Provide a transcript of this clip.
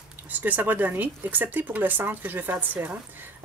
Ce que ça va donner, excepté pour le centre que je vais faire différent.